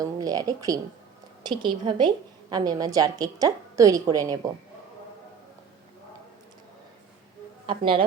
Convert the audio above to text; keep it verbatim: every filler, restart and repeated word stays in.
লেয়ারে ক্রিম। ঠিক এইভাবেই আমি আমার জার কেকটা তৈরি করে নেব। আপনারা।